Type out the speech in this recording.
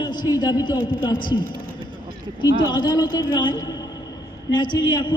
সেই দাবিতে অটুট আছি, কিন্তু আদালতের রায় ন্যাচারালি এখন।